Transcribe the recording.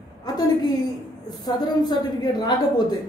అతనికి సదరం సర్టిఫికేట్ రాకపోతే.